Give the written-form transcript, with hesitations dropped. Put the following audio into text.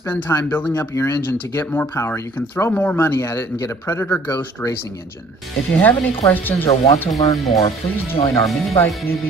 Spend time building up your engine to get more power, you can throw more money at it and get a Predator Ghost racing engine. If you have any questions or want to learn more, please join our Minibike Newbie